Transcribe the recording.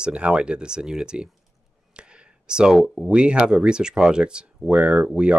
And how I did this in Unity. So we have a research project where we